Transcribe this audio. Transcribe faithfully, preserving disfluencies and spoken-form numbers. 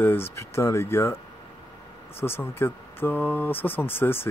Putain les gars. soixante-quatorze, soixante-seize, c'est